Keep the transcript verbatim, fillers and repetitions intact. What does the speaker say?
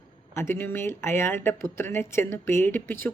അതിനുമേൽ അയാളുടെ പുത്രനെ ചെന്നു പേടിപ്പിച്ചു.